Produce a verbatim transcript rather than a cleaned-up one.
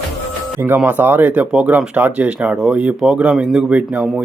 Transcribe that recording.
ఇంకా మా సార్ అయితే ప్రోగ్రామ్ స్టార్ట్ చేసినాడు. ఈ ప్రోగ్రామ్ ఎందుకు పెట్టినాము?